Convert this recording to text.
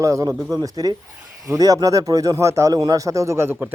একজন অভিজ্ঞ মিস্ত্রি। যদি আপনাদের প্রয়োজন হয় তাহলে ওনার সাথেও যোগাযোগ করতে।